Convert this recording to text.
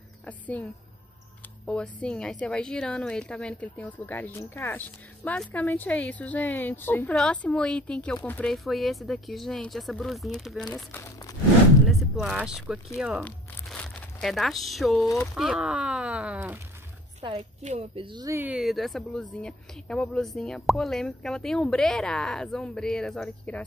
Assim ou assim, aí você vai girando ele, tá vendo que ele tem os lugares de encaixe? Basicamente é isso, gente. O próximo item que eu comprei foi esse daqui, gente. Essa brusinha que veio nesse plástico aqui, ó. É da Shopee. Ah, está aqui o meu pedido. Essa blusinha é uma blusinha polêmica, porque ela tem ombreiras. Ombreiras, olha que gracinha.